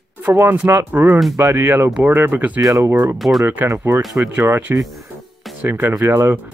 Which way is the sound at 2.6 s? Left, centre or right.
Right.